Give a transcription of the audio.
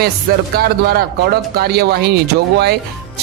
સરકાર દ્વારા કડક કાર્યવાહીની જોગવાઈ.